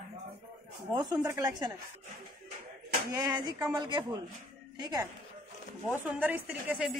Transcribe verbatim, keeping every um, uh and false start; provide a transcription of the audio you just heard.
बहुत सुंदर कलेक्शन है। ये है जी कमल के फूल, ठीक है, बहुत सुंदर इस तरीके से।